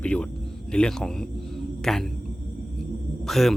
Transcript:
ประโยชน์ในเรื่องของ การ เพิ่ม